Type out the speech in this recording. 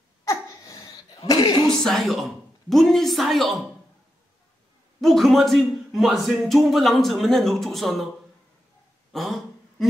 Bu tu sa yo am. Bu ni sa yo am. Bu khuma zi ma zin chung va lang zi ma na nu chu so no.